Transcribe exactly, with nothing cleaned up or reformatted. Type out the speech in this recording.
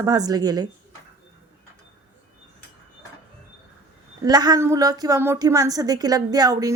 भाजलं गेलंय. लहान मुलं किंवा मोठी माणसं देखील अगदी आवडीने.